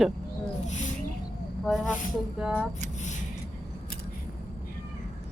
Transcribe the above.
হয় হাত।